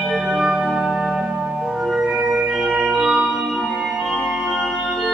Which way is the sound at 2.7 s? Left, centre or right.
Centre.